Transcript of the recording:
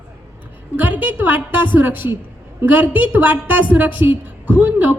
गर्दीत वाटता सुरक्षित, गर्दीत वाटता सुरक्षित, खून.